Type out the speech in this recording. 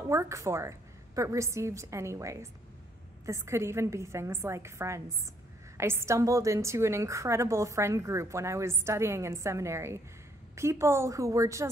Work for, but received anyways. This could even be things like friends. I stumbled into an incredible friend group when I was studying in seminary. People who were just